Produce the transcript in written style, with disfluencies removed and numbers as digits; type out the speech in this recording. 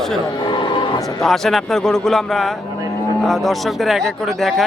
আচ্ছা, তো আসেন আপনার গরুগুলো আমরা দর্শকদের এক এক করে দেখাই।